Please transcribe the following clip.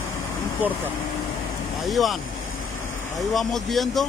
No importa. Ahí van. Ahí vamos viendo.